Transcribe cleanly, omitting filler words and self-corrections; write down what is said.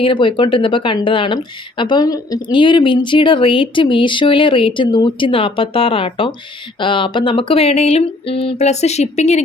ഇങ്ങനെ പോയിക്കൊണ്ടിരുന്നപ്പോൾ കണ്ടതാണ്. അപ്പം ഈ ഒരു മിഞ്ചിയുടെ റേറ്റ്, മീഷോയിലെ റേറ്റ് 146 ആട്ടോ. അപ്പം നമുക്ക് വേണമെങ്കിലും പ്ലസ് ഷിപ്പിംഗ്.